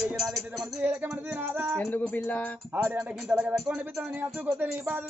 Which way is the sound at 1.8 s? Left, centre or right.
Left.